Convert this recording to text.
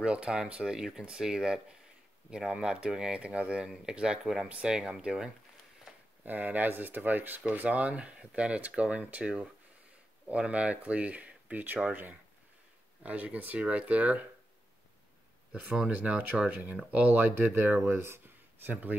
Real time so that you can see that, you know, I'm not doing anything other than exactly what I'm saying I'm doing. And as this device goes on, then it's going to automatically be charging. As you can see right there, the phone is now charging, and all I did there was simply